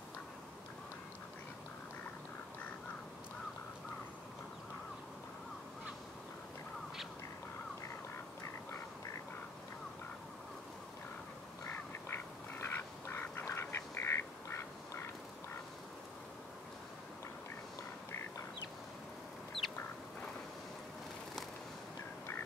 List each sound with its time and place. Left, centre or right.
11.6 s duck: left
19.6 s chicken: centre